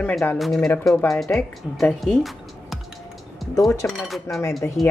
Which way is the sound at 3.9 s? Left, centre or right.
Centre.